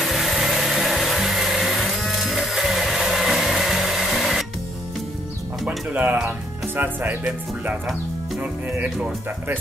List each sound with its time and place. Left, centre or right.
0.0 s music: centre
5.7 s music: right
6.8 s speech: right